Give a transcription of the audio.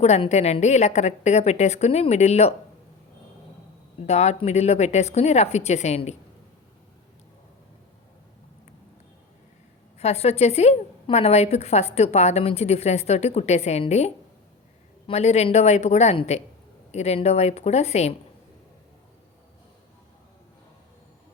కూడా అంతేనండి. ఇలా కరెక్ట్గా పెట్టేసుకుని మిడిల్లో డాట్ మిడిల్లో పెట్టేసుకుని రఫ్ ఇచ్చేసేయండి. ఫస్ట్ వచ్చేసి మన వైపుకి ఫస్ట్ పాదం నుంచి డిఫరెన్స్ తోటి కుట్టేసేయండి. మళ్ళీ రెండో వైపు కూడా అంతే, ఈ రెండో వైపు కూడా సేమ్.